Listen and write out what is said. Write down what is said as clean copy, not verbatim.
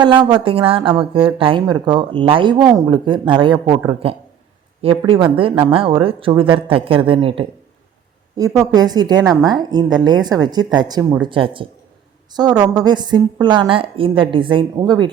இப்போல்லாம் பார்த்திங்கன்னா நமக்கு டைம் இருக்கோ லைவும் உங்களுக்கு நிறைய போட்டிருக்கேன், எப்படி வந்து நம்ம ஒரு சுடிதார் தைக்கிறதுன்னுட்டு. இப்போ பேசிகிட்டே நம்ம இந்த லேஸை வச்சு தைச்சி முடித்தாச்சு. ஸோ ரொம்பவே சிம்பிளான இந்த டிசைன் உங்கள் வீட்டில்.